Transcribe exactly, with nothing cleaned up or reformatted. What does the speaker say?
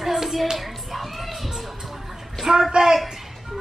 Perfect.